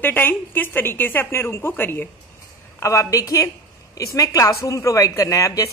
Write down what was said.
Time किस तरीके से अपने रूम को करिए। अब आप देखिए इसमें क्लासरूम प्रोवाइड करना है। अब जैसे।